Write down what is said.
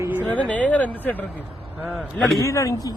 சிலது நேரம் இந்த சைடு இருக்கு. இல்ல, இஞ்சி.